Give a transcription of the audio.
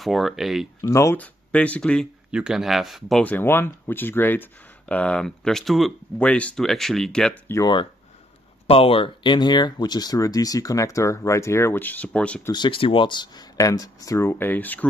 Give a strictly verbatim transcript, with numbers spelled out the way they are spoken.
For a node, basically. You can have both in one, which is great. Um, there's two ways to actually get your power in here, which is through a D C connector right here, which supports up to sixty watts, and through a screw.